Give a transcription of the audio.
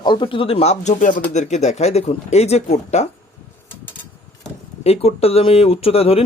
অল্প একটু যদি মাপ ঝোপে আপনাদেরকে দেখাই, দেখুন এই যে কোটটা, এই কোটটা যদি আমি উচ্চতা ধরি